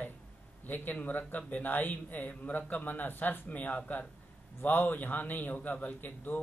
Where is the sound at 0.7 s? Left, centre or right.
Left.